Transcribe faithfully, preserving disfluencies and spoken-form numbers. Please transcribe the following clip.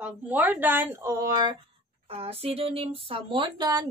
Pag more than or uh, synonym sa more than,